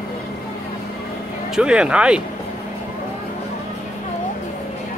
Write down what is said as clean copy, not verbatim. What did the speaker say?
Julian, hi.